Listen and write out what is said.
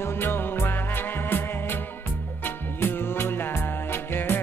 Don't know why you lie, girl.